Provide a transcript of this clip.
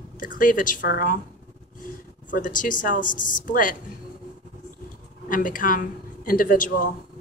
The cleavage furrow for the two cells to split and become individual